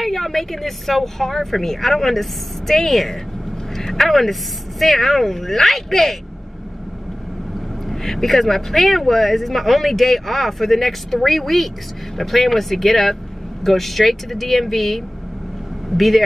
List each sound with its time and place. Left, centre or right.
0.0 s speech: centre
7.9 s speech: centre